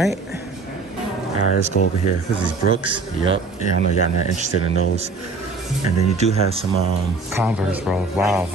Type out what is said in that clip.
All right, let's go over here. This is Brooks. Yep. Yeah, I know y'all not interested in those. And then you do have some Converse, bro. Wow.